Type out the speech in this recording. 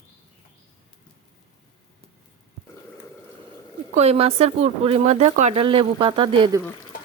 কই মাছের পুরপুরির মধ্যে কয়টা লেবু পাতা দিয়ে দেব।